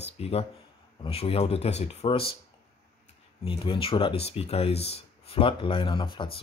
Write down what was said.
Speaker. I'm going to show you how to test it first. You need to ensure that the speaker is flat, lying on a flat.